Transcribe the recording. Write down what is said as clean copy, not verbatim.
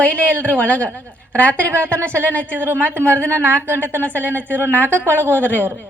ಒಯ್ಲೇ ಇಲ್ರಿ ಒಳಗೆ. ರಾತ್ರಿ ಬೆಳತನ ಸೆಲೆನ್ ಹಚ್ಚಿದ್ರು, ಮತ್ತೆ ಮರುದಿನ 4 ಗಂಟೆ ತನಕ ಸೆಲೆನ್ ಹಚ್ಚಿದ್ರು. 4ಕ್ಕೆ ಒಳಗೆ ಹೋದ್ರಿ ಅವರು.